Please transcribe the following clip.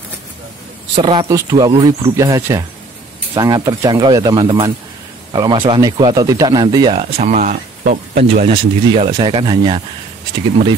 Rp120.000 saja. Sangat terjangkau ya teman-teman. Kalau masalah nego atau tidak nanti ya sama penjualnya sendiri. Kalau saya kan hanya sedikit mereview.